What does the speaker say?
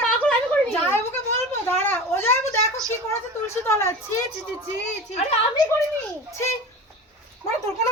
পাগল, আমি করিনি। জামাইবাবুকে বলবো, দাঁড়া। ও জামাইবাবু, দেখো কি করেছে তুলসী তলা। ছি ছি ছি ছি ছি। আরে আমি করিনি। ছি, মানে তোর কোনো।